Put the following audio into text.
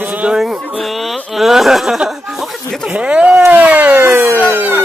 Is he doing? Hey!